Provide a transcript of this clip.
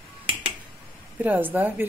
Biraz daha bir